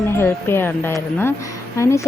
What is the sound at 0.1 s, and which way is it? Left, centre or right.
Speech, centre.